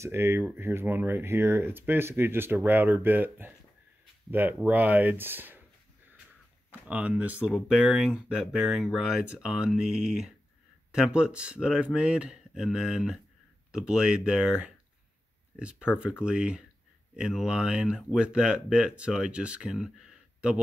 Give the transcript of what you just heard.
Here's one right here. It's basically just a router bit that rides on this little bearing. That bearing rides on the templates that I've made, and then the blade there is perfectly in line with that bit, so I just can double